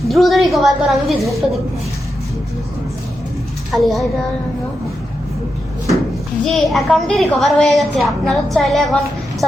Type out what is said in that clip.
দ্রুত রিকভার কর, আমি ফেসবুকটা দেখতে। আলী হায়দার জি, অ্যাকাউন্টটি রিকভার হয়ে গেছে। আপনারা চাইলে এখন।